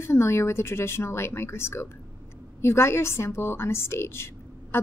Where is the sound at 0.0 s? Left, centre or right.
Left.